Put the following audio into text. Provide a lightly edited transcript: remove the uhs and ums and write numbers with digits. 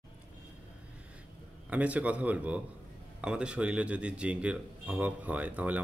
আমি আজকে কথা বলবো, আমাদের শরীরে যদি জিঙ্কের অভাব হয় তাহলে।